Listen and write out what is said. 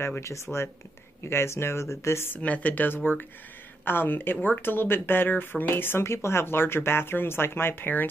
I would just let you guys know that this method does work. It worked a little bit better for me. Some people have larger bathrooms, like my parents.